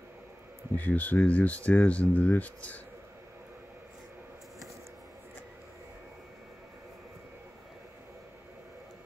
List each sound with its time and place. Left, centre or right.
0.7 s speech: left